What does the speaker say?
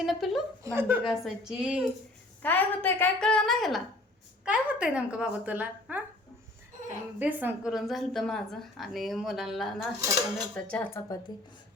ना पिल्लू, भांडी घासायची. काय होतंय काय कळलं ना ह्याला, काय होतंय नेमकं बाबा तुला? हां, बेसन करून झालं तर माझं आणि मुलांना नाश्ता पण दिलता, चहा चपाती.